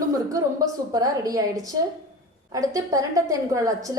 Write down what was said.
முறுக்கு ரொம்ப சூப்பராக ரெடி ஆயிடுச்சு. அடுத்து பிரண்டை தென்குழல் அச்சில்.